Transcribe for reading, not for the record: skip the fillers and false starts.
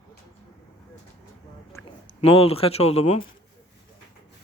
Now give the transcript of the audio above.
Ne oldu? Kaç oldu bu?